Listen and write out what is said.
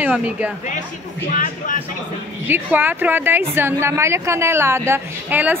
Amiga? Veste do 4 a 10 anos. De 4 a 10 anos, na malha canelada. Elas